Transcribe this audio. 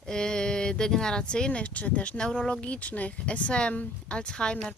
degeneracyjnych, czy też neurologicznych, SM, Alzheimer,